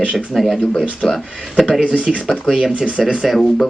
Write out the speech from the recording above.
Знарядь убивства. Тепер із усіх спадкоємців СРСР.